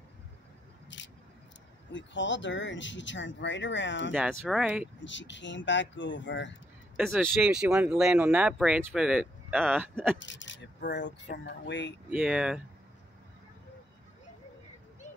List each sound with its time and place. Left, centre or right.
0.8 s vehicle: left
1.9 s speech: left
4.1 s speech: centre
5.0 s speech: left
7.2 s speech: centre
10.1 s speech: left
12.1 s speech: centre